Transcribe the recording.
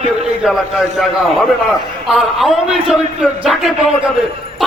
এই এলাকায় জায়গা হবে না। আর আওয়ামী চরিত্রের যাকে পাওয়া যাবে।